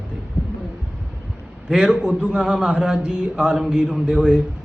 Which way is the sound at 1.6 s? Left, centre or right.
Centre.